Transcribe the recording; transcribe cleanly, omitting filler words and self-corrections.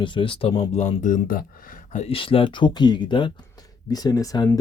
Süresi tamamlandığında. Ha, işler çok iyi gider. Bir sene sende.